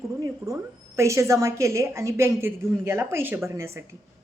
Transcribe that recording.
इकडून इकडून पैसे जमा केले आणि बँकेत घेऊन गेला पैसे भरण्यासाठी.